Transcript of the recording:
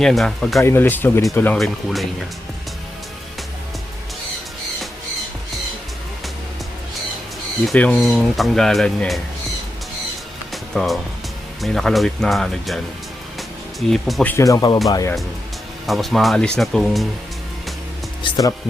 Yan ah, pagka inalis nyo, ganito lang rin kulay niya. Dito yung tanggalan niya eh. Ito, may nakalawit na ano dyan. Ipupush nyo lang pababa yan. Tapos maaalis na tong strap.